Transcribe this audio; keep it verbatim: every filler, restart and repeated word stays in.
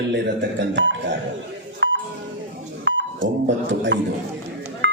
ಇರತಕ್ಕಂಥ ಆಟಗಾರರು. ಒಂಬತ್ತು ಐದು.